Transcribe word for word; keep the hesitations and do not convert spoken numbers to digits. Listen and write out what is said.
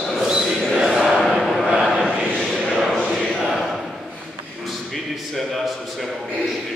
Usmili se nas vsemogočni.